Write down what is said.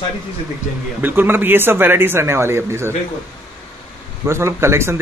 सारी चीजें दिख जाएंगी। बिल्कुल, मतलब ये सब वैरायटीज रहने वाली है अपनी सर। बिल्कुल। बस मतलब कलेक्शन।